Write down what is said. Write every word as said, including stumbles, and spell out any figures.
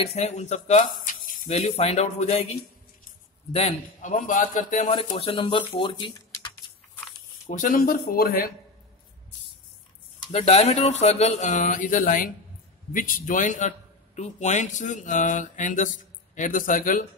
हैं, उन सबका value find out हो जाएगी। Then अब हम बात करते हैं हमारे question number four की। Question number four है, the diameter of circle is a line which join two points and the at the circle.